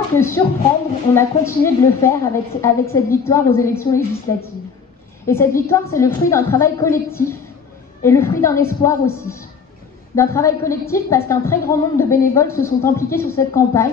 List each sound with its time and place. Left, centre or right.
0.1 s a woman's voice: centre
5.2 s a woman's voice: centre